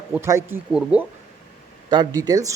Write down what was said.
কোথায় কি করব তার ডিটেলস।